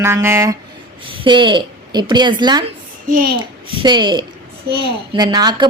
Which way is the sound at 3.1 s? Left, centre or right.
Right.